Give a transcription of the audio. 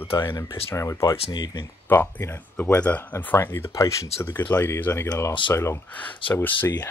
The day and then pissing around with bikes in the evening. But, you know, the weather and frankly the patience of the good lady is only going to last so long. So we'll see.